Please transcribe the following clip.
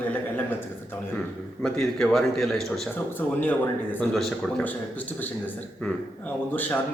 ಎಲ್ಲ ಎಲ್ಲ ಸಿಗುತ್ತೆ ಸರ್ ದಾವಣಗೆರೆ. ಮತ್ತು ಇದಕ್ಕೆ ವಾರಂಟಿ ಎಲ್ಲ ಎಷ್ಟು ವರ್ಷ? Sir, 1 year warranty ಇದೆ ಸರ್. ಒಂದು ವರ್ಷ ಕೊಡ್ತೀರಾ? ಒಂದು ವರ್ಷ piece to piece ಇದೆ ಸರ್. ಒಂದು ವರ್ಷ ಆದ್ಮೇಲೆ.